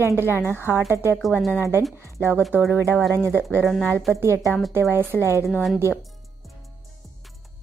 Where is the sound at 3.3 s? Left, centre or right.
Left.